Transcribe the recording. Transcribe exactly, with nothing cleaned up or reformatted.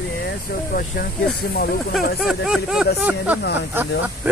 Experiência, eu tô achando que esse maluco não vai sair daquele pedacinho ali não, entendeu?